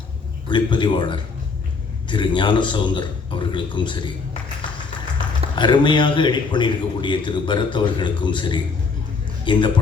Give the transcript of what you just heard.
ஒளிப்பதிவாளர் திரு ஞானசவுந்தர் அவர்களுக்கும் சரி, அருமையாக எடிட் பண்ணியிருக்கக்கூடிய திரு பரத் அவர்களுக்கும் சரி, இந்த